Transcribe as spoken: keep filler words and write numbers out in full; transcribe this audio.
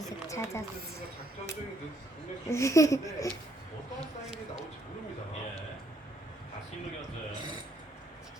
찾았어. 작전 수행이 굉장히 중요한데 어떠한 사인이 나올지 모릅니다. 예. 다시 일루 견제.